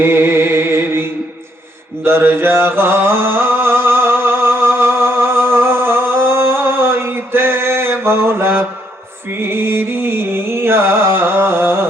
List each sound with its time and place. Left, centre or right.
0.0 s music: right
2.0 s mantra: right
9.4 s music: right